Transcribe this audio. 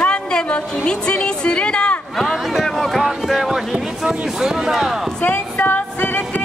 かんでも秘密にするな。何でもかんでも秘密にするな。戦争する国。